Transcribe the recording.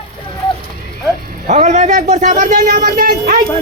সকল ভাই ব্যাগ পড়ছে, আবার দেন, আবার দেন।